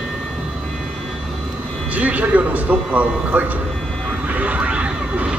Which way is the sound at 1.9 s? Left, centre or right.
Right.